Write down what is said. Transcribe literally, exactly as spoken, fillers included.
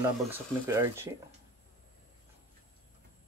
Nabagsak ni Kuya Archie.